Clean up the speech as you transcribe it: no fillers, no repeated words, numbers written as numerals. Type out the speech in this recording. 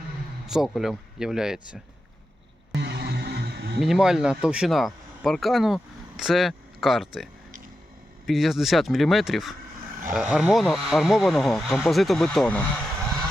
Цоколем являється. Мінімальна товщина паркану — це карти 50 мм армованого композитобетону.